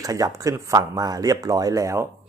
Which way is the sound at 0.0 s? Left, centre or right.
Right.